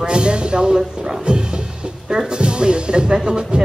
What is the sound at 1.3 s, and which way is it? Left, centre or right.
Music, right.